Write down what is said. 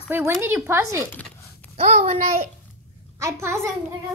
Wait, when did you pause it? Oh, when I paused it.